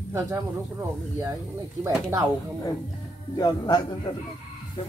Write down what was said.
Làm sao mà rút cái ruột được vậy? Cái này chỉ bẻ cái đầu không. Giờ lại.